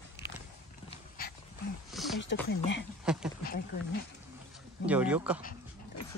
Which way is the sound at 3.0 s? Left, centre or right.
Centre.